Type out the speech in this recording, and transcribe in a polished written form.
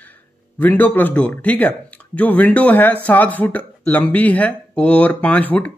Window plus door, ठीक है। जो विंडो है 7 फुट लंबी है और 5 फुट।